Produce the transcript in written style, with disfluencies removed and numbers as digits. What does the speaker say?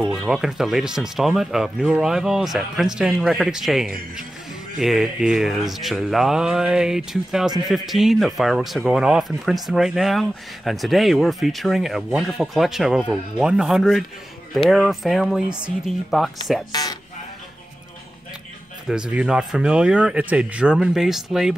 And welcome to the latest installment of New Arrivals at Princeton Record Exchange. It is July 2015. The fireworks are going off in Princeton right now, and today we're featuring a wonderful collection of over 100 Bear Family CD box sets. For those of you not familiar, it's a German-based label.